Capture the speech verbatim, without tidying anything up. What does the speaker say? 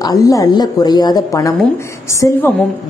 அள்ள அள்ள குறையாத பணமும் செல்வமும்.